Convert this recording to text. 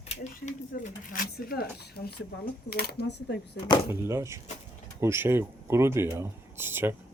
Her şey güzel olur. Hamsi de, hamsi balık kızartması da güzel olur. İlla ki. Bu şey kurudu ya. Çiçek.